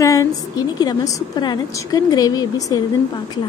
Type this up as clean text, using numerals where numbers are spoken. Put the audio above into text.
Friends, இன்றைக்கி நம்ம சூப்பரான சிக்கன் கிரேவி எப்படி செய்கிறதுன்னு பார்க்கலாம்.